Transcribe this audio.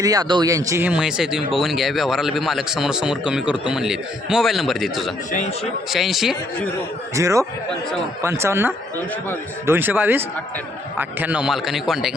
यादव यांची ही म्हैस आहे, तुम्ही बघून घ्या. व्यवहाराला बी मालक समोर समोर कमी करतो म्हणले. मोबाईल नंबर दे तुझा. 86. 86. 0. 0. 55. 55. 222. 222. 98. 98. मालकाने कॉन्टॅक्ट.